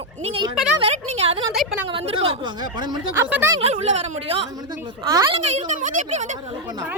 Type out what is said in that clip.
நீங்க இப்பதான் விரட்டுனீங்க, அதனால தான் இப்ப நாங்க வந்திருக்கோம். 12 மணி தான். அப்பதான் எங்களால உள்ள வர முடியும். ஆளுங்க இருக்கும் போது எப்படி வந்து?